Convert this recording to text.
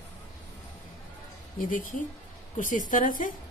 ये देखिए कुछ इस तरह से।